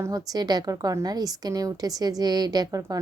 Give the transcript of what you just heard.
হচ্ছে decor corner. স্ক্রিনে উঠেছে যে ডেকোর।